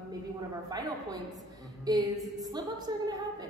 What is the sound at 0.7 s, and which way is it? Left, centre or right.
A woman's voice, centre.